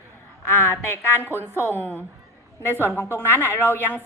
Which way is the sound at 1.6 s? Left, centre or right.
Left.